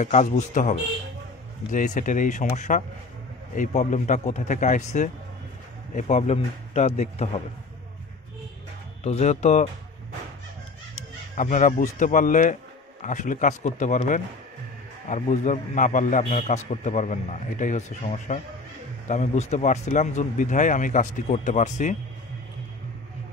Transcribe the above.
কাজ বুঝতে হবে যে এই সেটের এই সমস্যা, এই প্রবলেমটা কোথা থেকে আসছে, এই প্রবলেমটা দেখতে হবে। তো যেহেতু আপনারা বুঝতে পারলে আসলে কাজ করতে পারবেন, আর বুঝতে না পারলে আপনারা কাজ করতে পারবেন না, এটাই হচ্ছে সমস্যা। তো আমি বুঝতে পারছিলাম বিধায় আমি কাজটি করতে পারছি।